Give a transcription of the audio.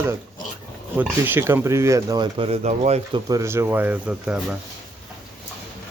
Подписчикам привіт, давай передавай, хто переживає за тебе.